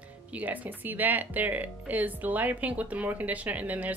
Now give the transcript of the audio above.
If you guys can see that, there is the lighter pink with the more conditioner, and then there's